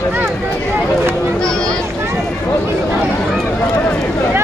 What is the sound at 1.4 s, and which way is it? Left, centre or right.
Speech, centre.